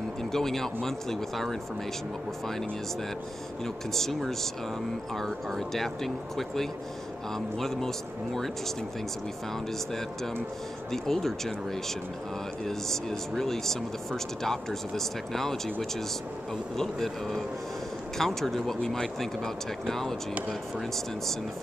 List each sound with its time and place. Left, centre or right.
0.2 s speech: centre
3.6 s speech: centre
10.9 s speech: centre
12.6 s speech: centre